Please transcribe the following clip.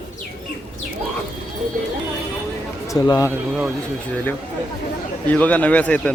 चला, हे बघा, माझी सुशी झाली. ही बघा नव्याच येतं.